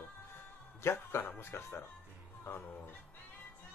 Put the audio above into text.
逆かな、もしかしたら。